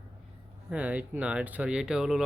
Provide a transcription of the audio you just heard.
হ্যাঁ না, সরি, এটা হলো।